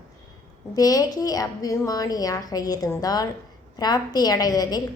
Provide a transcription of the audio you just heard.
தேகி அபிமானியாக இருந்தால் பிராப்தி அடைவதில்.